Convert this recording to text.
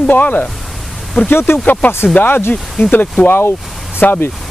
Embora. Porque eu tenho capacidade intelectual, sabe?